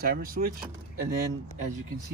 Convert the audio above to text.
Timer switch, and then as you can see.